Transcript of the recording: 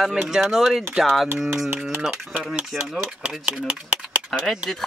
Parmigiano Reggiano. Parmigiano Reggiano. Arrête d'être